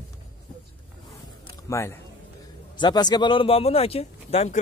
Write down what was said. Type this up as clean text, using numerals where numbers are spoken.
Mayli. Zapaska baloni bormi buni aka?